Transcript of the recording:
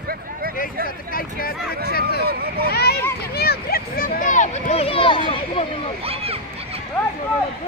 Kees staat te kijken, druk zetten. Hey, Jamiel, druk zetten! Wat doe je?